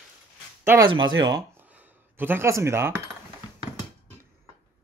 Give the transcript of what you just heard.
따라하지 마세요. 부탄가스입니다.